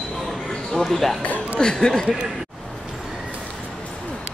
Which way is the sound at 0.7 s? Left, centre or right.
Centre.